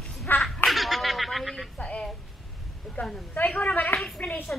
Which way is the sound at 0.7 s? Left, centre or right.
Centre.